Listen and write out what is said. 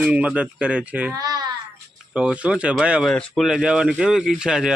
મદદ કરે છે. તો શું છે ભાઈ, હવે સ્કૂલે જવાની કેવી ઈચ્છા છે?